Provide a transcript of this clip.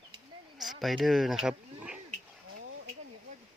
สไปเดอร์นะครับ